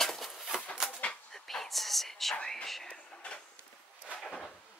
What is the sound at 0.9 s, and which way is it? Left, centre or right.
Bird, left.